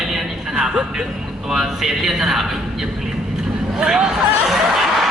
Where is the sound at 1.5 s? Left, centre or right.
Centre.